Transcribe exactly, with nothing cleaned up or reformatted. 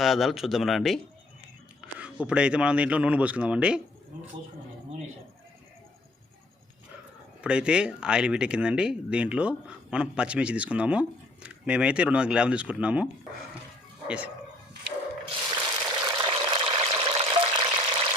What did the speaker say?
పదార్థాలు చూద్దాం రండి. ఇప్పుడైతే మనం దీంట్లో నూనె పోసుకుందామండి. ఇప్పుడైతే ఆయిల్ వీటెక్కిందండి. దీంట్లో మనం పచ్చిమిర్చి తీసుకుందాము. మేమైతే రెండు వందల గ్రాములు తీసుకుంటున్నాము. ఎస్.